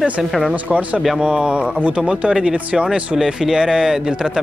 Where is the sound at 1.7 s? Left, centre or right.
Right.